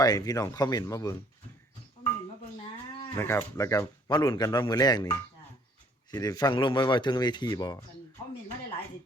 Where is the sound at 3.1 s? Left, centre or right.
Centre.